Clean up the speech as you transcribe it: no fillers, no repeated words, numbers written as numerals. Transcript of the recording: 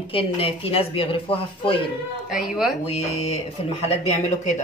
ممكن في ناس بيغرفوها في فويل. أيوه. وفي المحلات بيعملوا كده.